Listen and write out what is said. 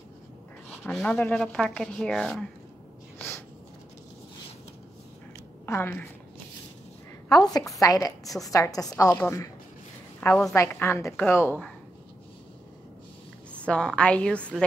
Another little pocket here. I was excited to start this album. I was like on the go. So I used